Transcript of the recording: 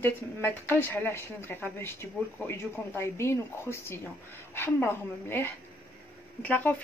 ما تقلش على 20 دقيقة باش يجوكم طايبين و croustillants. وحمروهم مليح. نتلاقاو.